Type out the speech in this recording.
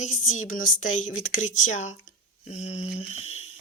Здібностей, відкриття.